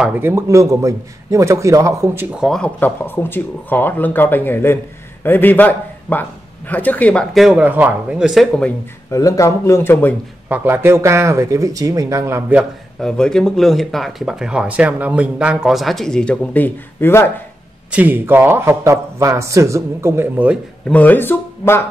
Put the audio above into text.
Về cái mức lương của mình, nhưng mà trong khi đó họ không chịu khó học tập, họ không chịu khó nâng cao tay nghề lên. Đấy, vì vậy bạn hãy trước khi bạn kêu và hỏi với người sếp của mình nâng cao mức lương cho mình, hoặc là kêu ca về cái vị trí mình đang làm việc với cái mức lương hiện tại, thì bạn phải hỏi xem là mình đang có giá trị gì cho công ty. Vì vậy chỉ có học tập và sử dụng những công nghệ mới mới giúp bạn.